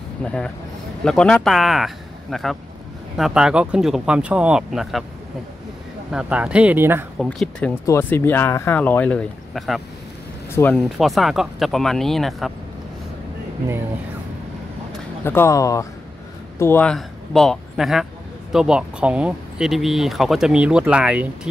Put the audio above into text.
นะฮะแล้วก็หน้าตานะครับ หน้าตาก็ขึ้นอยู่กับความชอบนะครับ หน้าตาเท่ดีนะ ผมคิดถึงตัว CBR 500 เลยนะครับ ส่วน Forza ก็จะประมาณนี้นะครับ นี่ แล้วก็ ตัวเบาะนะฮะ ตัวเบาะของ ADV เขาก็จะมีลวดลายที่